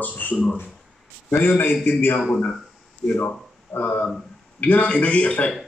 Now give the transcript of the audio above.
Susunod. Ngayon, naintindihan ko na. Yun ang naging effect.